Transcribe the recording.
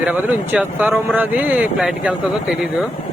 హైదరాబాద్ లో ఉంచేస్తారో మరి అది ఫ్లైట్ కి వెళ్తుందో తెలీదు.